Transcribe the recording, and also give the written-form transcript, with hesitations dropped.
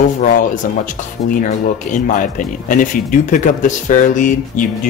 Overall is a much cleaner look in my opinion. And if you do pick up this Fairlead, you do